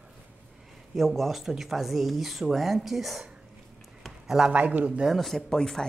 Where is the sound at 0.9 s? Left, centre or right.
Centre.